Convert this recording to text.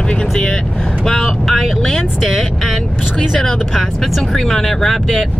If you can see it. Well, I lanced it and squeezed out all the pus, put some cream on it, wrapped it.